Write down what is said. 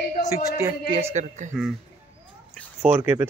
60 FPS करके। 4K पे।